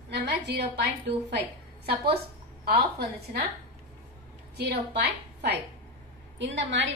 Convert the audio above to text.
நம்ம 0.25, suppose of வந்துச்சுன்னா 0.5. இந்த மாதிரி.